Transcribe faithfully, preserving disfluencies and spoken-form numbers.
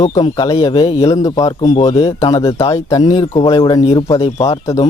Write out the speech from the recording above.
தூக்கம் கலையவே எழுந்து பார்க்கும்போது தனது தாய் தண்ணீர் குவளையுடன் இருப்பதை பார்த்ததும்.